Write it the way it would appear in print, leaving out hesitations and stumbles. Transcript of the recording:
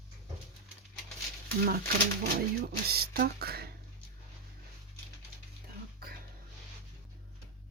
Накриваю ось так. Так.